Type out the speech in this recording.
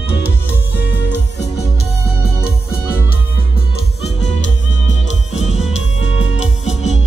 (no speech)